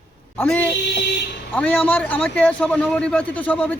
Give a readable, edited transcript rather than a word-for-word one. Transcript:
আমাকে নবনির্বাচিত সভাপতি।